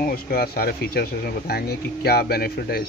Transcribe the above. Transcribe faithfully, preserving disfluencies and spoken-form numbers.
उसके बाद सारे फीचर्स इसमें बताएंगे कि क्या बेनिफिट है।